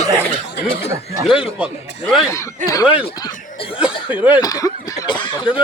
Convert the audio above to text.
8, 25 రూపాయలు, 25, 25, 25, 18.